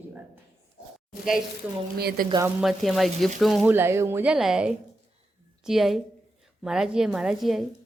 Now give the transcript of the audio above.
Guys, તો મમ્મીએ તો ગામમાંથી અમારી ગિફ્ટમાં હું લાવ્યો, મજા લાયા. જી આઈ મારા, જી આઈ મારા, જી આઈ.